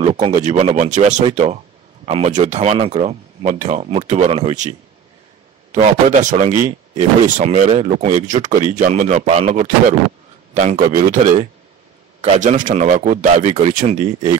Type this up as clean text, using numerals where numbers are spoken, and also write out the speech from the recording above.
ଲୋକଙ୍କ ଜୀବନ ବଞ୍ଚିବା ସହିତ ଆମ ଯୋଦ୍ଧାମାନଙ୍କର ମଧ୍ୟ ମୃତ୍ୟୁବରଣ ହୋଇଛି। ତେଣୁ ଅପରାଜିତା ଷଡ଼ଙ୍ଗୀ ଏଭଳି ସମୟରେ ଲୋକଙ୍କୁ ଏକଜୁଟ କରି ଜନ୍ମଦିନ ପାଳନ କରୁଥିବାରୁ ତାଙ୍କ ବିରୁଦ୍ଧରେ କାର୍ଯ୍ୟାନୁଷ୍ଠାନ ନେବାକୁ ଦାବି କରିଛନ୍ତି ଏହି।